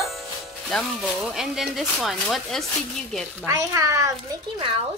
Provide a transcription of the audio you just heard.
Dumbo. And then this one. What else did you get ba? I have Mickey Mouse.